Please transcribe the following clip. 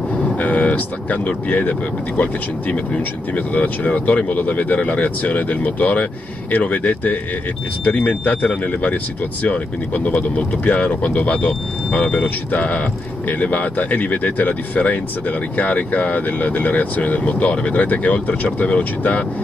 Staccando il piede di qualche centimetro, di un centimetro dall'acceleratore, in modo da vedere la reazione del motore, e lo vedete e sperimentatela nelle varie situazioni, quindi quando vado molto piano, quando vado a una velocità elevata, e lì vedete la differenza della ricarica, delle reazioni del motore. Vedrete che oltre certe velocità